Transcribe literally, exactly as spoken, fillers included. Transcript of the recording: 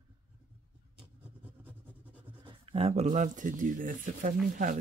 I would love to do this if I knew how to.